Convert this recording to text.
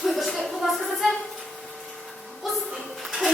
Вибачте, будь ласка, за це. Пусти.